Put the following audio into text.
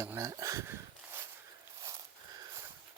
นะ